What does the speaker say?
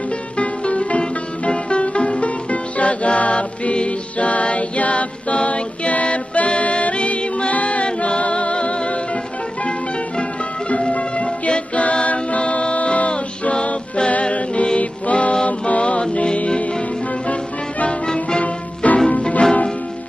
Σ' αγάπησα γι' αυτό και περιμένω και κάνω όσο παίρνει υπομονή.